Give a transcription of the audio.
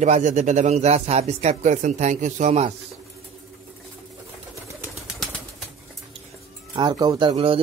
বাজিয়ে দেবেন এবং যারা সাবস্ক্রাইব করেছেন thank you so much. আর কবুতরগুলো।